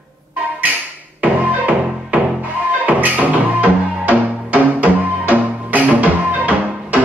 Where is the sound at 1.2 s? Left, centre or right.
Right.